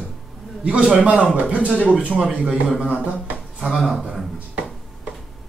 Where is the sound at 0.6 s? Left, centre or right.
Right.